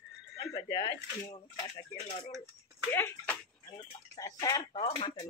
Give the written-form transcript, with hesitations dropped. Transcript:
Kan bajaj ngono padake loro. Anu tak seser to Mas.